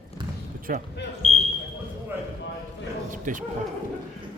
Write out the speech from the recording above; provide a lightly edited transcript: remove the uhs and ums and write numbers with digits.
그렇죠. 10대 18.